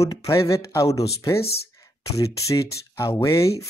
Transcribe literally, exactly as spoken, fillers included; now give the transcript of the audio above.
Private outdoor space to retreat away.